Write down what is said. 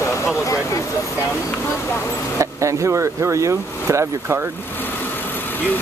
Public records of the county. And who are you? Could I have your card? You.